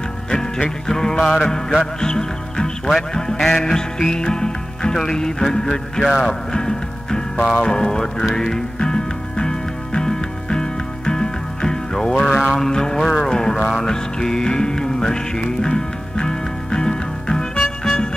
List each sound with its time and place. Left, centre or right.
0.3 s music: centre